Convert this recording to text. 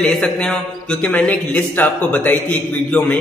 ले सकते हो, क्योंकि मैंने एक लिस्ट आपको बताई थी एक वीडियो में।